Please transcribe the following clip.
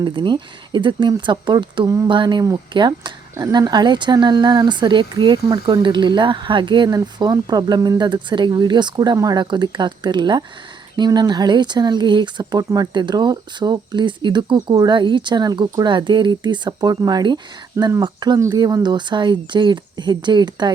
ಇದಕ್ಕೆ ನಿಮ್ಮ ಸಪೋರ್ಟ್ ತುಂಬಾ ಮುಖ್ಯ. ನನ್ನ ಹಳೆ ಚಾನಲ್ನ ನಾನು ಸರಿಯಾಗಿ ಕ್ರಿಯೇಟ್ ಮಾಡ್ಕೊಂಡಿರಲಿಲ್ಲ. ಹಾಗೆ ನನ್ನ ಫೋನ್ ಪ್ರಾಬ್ಲಮಿಂದ ಅದಕ್ಕೆ ಸರಿಯಾಗಿ ವೀಡಿಯೋಸ್ ಕೂಡ ಮಾಡೋಕೋದಕ್ಕಾಗ್ತಿರಲಿಲ್ಲ. ನೀವು ನನ್ನ ಹಳೆಯ ಚಾನಲ್ಗೆ ಹೇಗೆ ಸಪೋರ್ಟ್ ಮಾಡ್ತಿದ್ರೋ, ಸೊ ಪ್ಲೀಸ್ ಇದಕ್ಕೂ ಕೂಡ, ಈ ಚಾನಲ್ಗೂ ಕೂಡ ಅದೇ ರೀತಿ ಸಪೋರ್ಟ್ ಮಾಡಿ. ನನ್ನ ಮಕ್ಕಳೊಂದಿಗೆ ಒಂದು ಹೊಸ ಹೆಜ್ಜೆ ಇಡ್ತಾ.